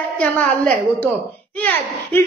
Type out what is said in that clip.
iran na lẹ vbe otọ. Iran, ivbi